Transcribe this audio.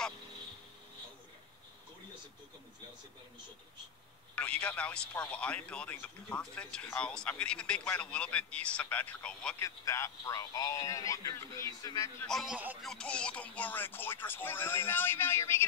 Ahora, Cory aceptó camuflarse para nosotros. You got Maui support while I am building the perfect house. I'm gonna even make mine a little bit asymmetrical. Look at that, bro. Oh, look at that. I will help you too. Don't worry, Chloe Chris Wait, Maui, Maui, you're making